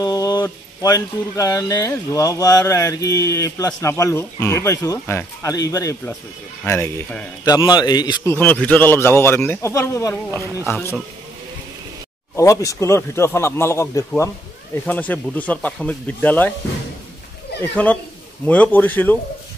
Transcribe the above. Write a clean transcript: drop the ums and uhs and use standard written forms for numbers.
0.2ৰ কাৰণে যোৱাবাৰ আৰু কি A+ নাপালোঁ, এ পাইছোঁ। আৰু এইবাৰ A+ পাইছোঁ। হয় নেকি? তো আপোনাৰ এই স্কুলখনৰ ভিতৰত অলপ যাব পাৰিমনে? পাৰিব, পাৰিব। আহকচোন, অলপ স্কুলৰ ভিতৰখন আপোনালোকক দেখুৱাম। এইখন হৈছে বুদুচৰ প্ৰাথমিক বিদ্যালয়। এইখনত ময়ো পঢ়িছিলোঁ।